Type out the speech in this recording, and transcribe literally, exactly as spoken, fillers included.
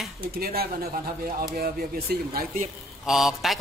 ដូចគ្នាដែរបើនៅគាត់ថាវាឲ្យវាវាវាស៊ីកម្ដៅទាប អូតែ។